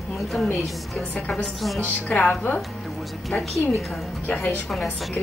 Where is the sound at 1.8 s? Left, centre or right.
Left.